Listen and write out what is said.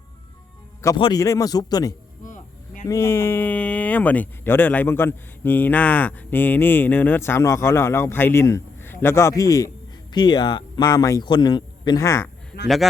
ก็พอดีเลยมาซุปตัวนี้ เออแม่น แม่บ่นี่เดี๋ยวเด้อไล่เบิ่งก่อนนี่หน้านี่นี่เนอเนิร์ดสามนอเขาแล้วแล้วก็ไพลิน แล้วก็พี่มาใหม่คนหนึ่งเป็นห้าแล้วก็